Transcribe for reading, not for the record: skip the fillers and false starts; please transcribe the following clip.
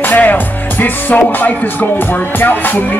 Now, this whole life is gonna work out for me.